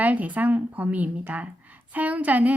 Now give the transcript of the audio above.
대상 범위입니다. 사용자는